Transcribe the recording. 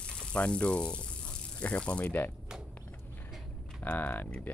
Pando kat Kampung Medan. Ha, ni dia.